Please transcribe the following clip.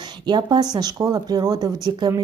И опасна школа природы в диком.